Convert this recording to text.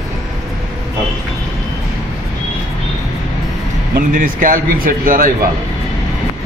మనం దీన్ని scalping set ద్వారా ఇవ్వాలి.